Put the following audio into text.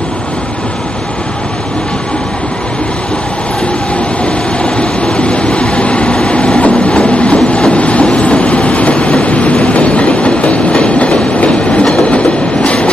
(no speech)